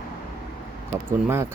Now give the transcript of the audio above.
ขอบคุณมาก